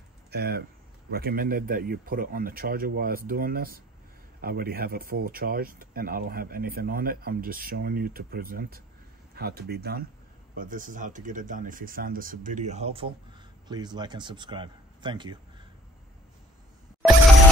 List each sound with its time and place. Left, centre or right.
0.3 s speech: right